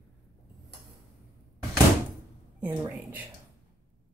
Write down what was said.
In range.